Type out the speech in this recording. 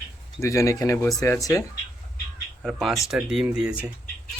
দুজন এখানে বসে আছে, আর 5টা ডিম দিয়েছে।